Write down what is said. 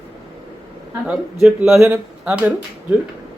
આ જેટલા છે ને આ પહેરું જોયું.